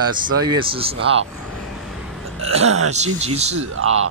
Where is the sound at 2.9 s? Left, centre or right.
Right.